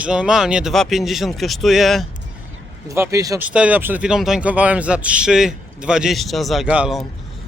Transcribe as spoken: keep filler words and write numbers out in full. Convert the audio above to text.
Normalnie dwa pięćdziesiąt kosztuje, dwa pięćdziesiąt cztery, a przed chwilą tankowałem za trzy dwadzieścia za galon.